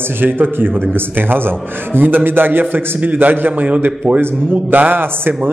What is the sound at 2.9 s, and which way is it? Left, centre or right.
A man's voice, right.